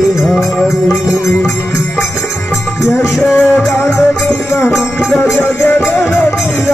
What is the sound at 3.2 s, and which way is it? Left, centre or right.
Music, left.